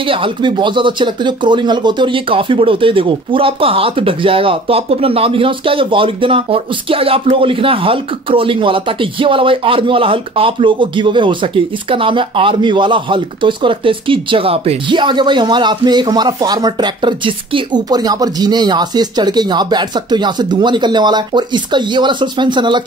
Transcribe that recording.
Hulk भी बहुत ज्यादा अच्छे लगते हैं जो क्रोलिंग हल्क होते हैं, और ये काफी बड़े होते हैं। देखो पूरा आपका हाथ ढक जाएगा। तो आपको अपना नाम लिखना, उसके आगे वाव लिख देना और उसके आगे आप लोगों को लिखना है हल्क क्रोलिंग वाला, ताकि ये वाला भाई आर्मी वाला हल्क आप लोगों को गिव अवे हो सके। इसका नाम है आर्मी वाला हल्क, तो इसको रखते हैं इसकी जगह पे। ये आगे भाई हमारे हाथ में एक हमारा फार्मर ट्रैक्टर, जिसके ऊपर यहाँ पर जीने यहाँ से चढ़ के यहाँ बैठ सकते हो, यहाँ से धुआं निकलने वाला है। और इसका ये वाला सस्पेंशन अलग।